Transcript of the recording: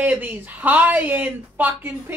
These high-end fucking